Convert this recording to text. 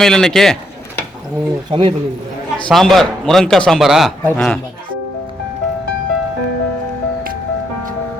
இன்னைக்கு சமையல் பண்ணி சாம்பார், முருங்கக்காய் சாம்பாரா? பருப்பு சாம்பார்.